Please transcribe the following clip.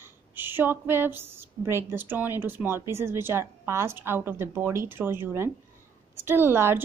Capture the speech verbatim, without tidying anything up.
Shock waves break the stone into small pieces which are passed out of the body through urine. Still larger.